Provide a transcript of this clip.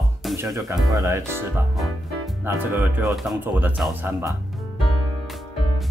那么现在就赶快来吃吧，哦，那这个就当做我的早餐吧。